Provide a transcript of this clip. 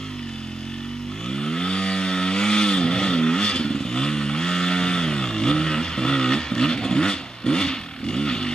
(no speech)